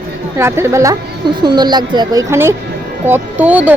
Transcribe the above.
রাতের বেলা খুব সুন্দর লাগছে। দেখো এখানে কত।